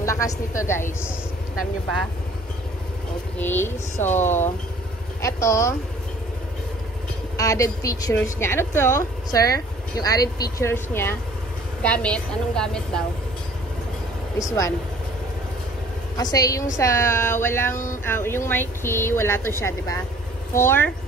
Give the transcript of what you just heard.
Lakas nito, guys. Alam nyo ba? Okay, so, eto, added features niya. Ano to, sir? Yung added features niya. Gamit. Anong gamit daw? This one. Kasi yung sa walang, yung may key, wala to siya, di ba? For